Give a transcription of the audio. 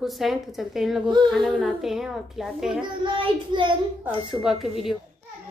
खुश हैं। तो चलते हैं, इन लोगों को खाना बनाते हैं और खिलाते हैं और सुबह के वीडियो।